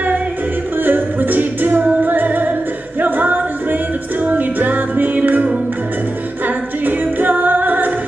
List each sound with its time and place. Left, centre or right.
0.7 s music: right